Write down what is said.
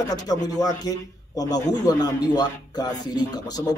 Katika mwili wake kwamba huyu anaambiwa kaathirika, kwa sababu.